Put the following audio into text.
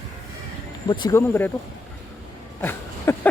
뭐 지금은 그래도.